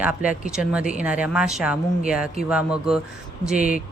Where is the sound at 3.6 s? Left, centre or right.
Left.